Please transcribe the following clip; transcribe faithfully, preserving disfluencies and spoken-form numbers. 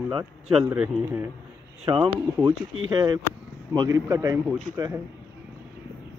चल रहे हैं। शाम हो चुकी है, मगरिब का टाइम हो चुका है।